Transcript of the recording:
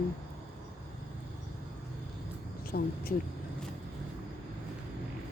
สองจุด